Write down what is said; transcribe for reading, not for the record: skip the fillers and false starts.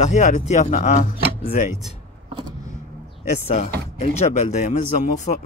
Aħjar ittieha f'naqa żejt. Issa, il-ġebel dejjem iżommu.